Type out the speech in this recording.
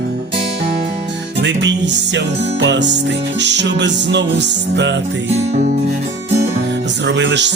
Не бійся впасти, щоби знову встати. Зроби лиш.